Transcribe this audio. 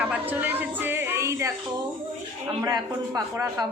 আবার চলে এসেছে। এই দেখো, আমরা এখন পাকোড়া খাবো।